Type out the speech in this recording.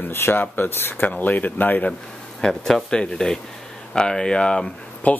In the shop, it's kind of late at night. I've had a tough day today. I pulled